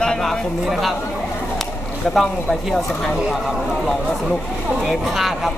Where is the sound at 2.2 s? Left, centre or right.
Centre.